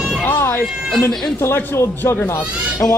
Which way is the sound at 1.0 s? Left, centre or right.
Left.